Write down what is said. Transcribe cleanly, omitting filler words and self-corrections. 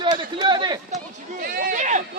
클리어해야 돼, 클리어해야 돼.